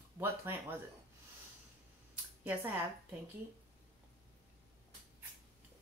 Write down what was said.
What plant was it? Yes, I have. Pinky.